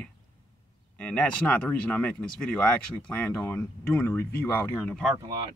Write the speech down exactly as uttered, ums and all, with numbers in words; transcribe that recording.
And that's not the reason I'm making this video. I actually planned on doing a review out here in the parking lot.